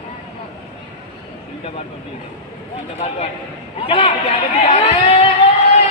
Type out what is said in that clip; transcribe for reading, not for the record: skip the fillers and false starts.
সিলটা বার কর দিয়ে, সিলটা বার কর। আগের দিকে।